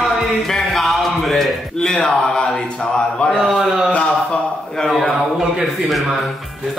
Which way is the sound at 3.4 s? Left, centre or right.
Centre.